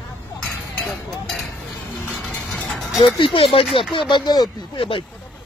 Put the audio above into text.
Little P, put your bike there. Put your bike there, little P. Put your bike.